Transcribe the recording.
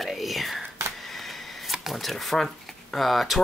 One to the front.